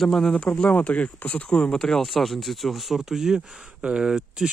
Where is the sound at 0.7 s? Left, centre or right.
Left.